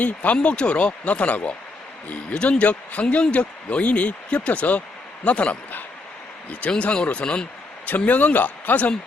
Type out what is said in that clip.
반복적으로 나타나고 이 유전적, 환경적 요인이 겹쳐서 나타납니다. 이 증상으로서는 천명음과 가슴